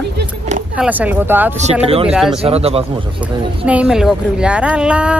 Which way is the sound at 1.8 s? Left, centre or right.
Centre.